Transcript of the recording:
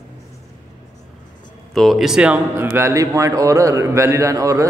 तो इसे हम वैली पॉइंट और वैली लाइन और।